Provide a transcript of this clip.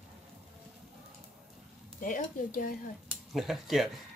Để ớt vô chơi thôi. Chơi.